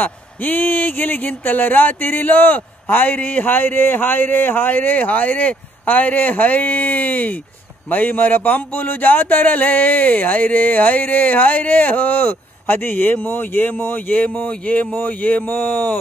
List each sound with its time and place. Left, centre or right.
0.0 s speech: left